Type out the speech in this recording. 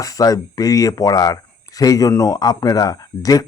রাস্তায় বেরিয়ে পড়ার। সেই জন্য আপনারা।